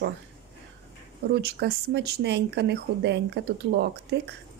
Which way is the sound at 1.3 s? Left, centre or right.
Right.